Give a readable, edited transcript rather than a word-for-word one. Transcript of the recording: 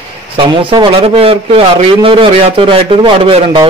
സമൂസ വളരെ പേർക്ക് അറിയുന്നവരും അറിയാത്തവരായിട്ട് ഒരുപാട് പേരുണ്ടാവും.